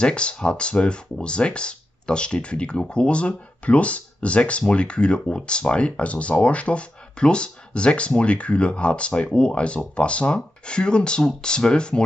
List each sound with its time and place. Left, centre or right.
0.0 s speech: left